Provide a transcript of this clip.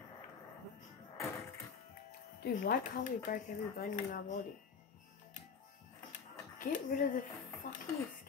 Dude, why can't we break every bone in our body? Get rid of the fucking